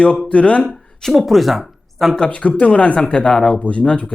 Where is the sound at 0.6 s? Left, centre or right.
Centre.